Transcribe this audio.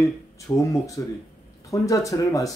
좋은 목소리, 톤 자체를 말씀.